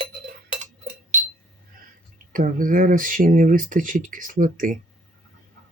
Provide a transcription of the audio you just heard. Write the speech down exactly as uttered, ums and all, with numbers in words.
Так, зараз ще й не вистачить кислоти.